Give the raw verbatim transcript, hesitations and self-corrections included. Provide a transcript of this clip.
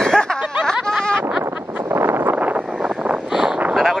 Dan aku